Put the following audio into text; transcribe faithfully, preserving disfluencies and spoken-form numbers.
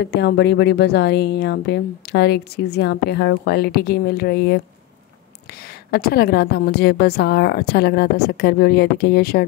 सकते हैं बड़ी बड़ी बाज़ारें हैं यहाँ पे, हर एक चीज़ यहाँ पे हर क्वालिटी की मिल रही है। अच्छा लग रहा था मुझे बाज़ार, अच्छा लग रहा था सक्खर भी। और ये देखिए ये शर्ट।